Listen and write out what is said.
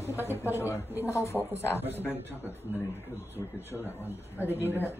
Bakit parang hindi nakafocus sa akin? Where's the bag of chocolate from the neighbor too? So we could show that one. Oh, they gave it.